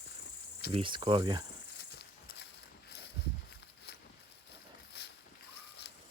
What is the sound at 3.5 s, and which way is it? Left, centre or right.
Walk, left.